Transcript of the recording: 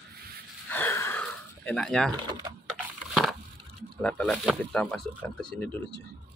Enaknya alat-alatnya kita masukkan ke sini dulu cuy.